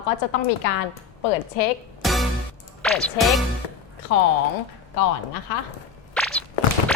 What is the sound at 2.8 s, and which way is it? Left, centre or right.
Snicker, centre.